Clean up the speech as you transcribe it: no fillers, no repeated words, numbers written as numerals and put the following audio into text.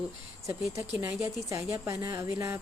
Sabbe dakkhiṇāya disāya pāṇā averā